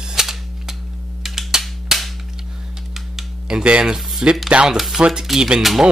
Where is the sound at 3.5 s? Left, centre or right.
Right.